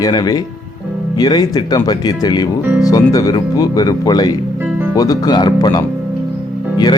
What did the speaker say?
எனவே இறை திட்டம் பற்றிய தெளிவு, சொந்த விருப்பு வெறுப்புகளை ஒதுக்கும் அர்ப்பணம், இறை.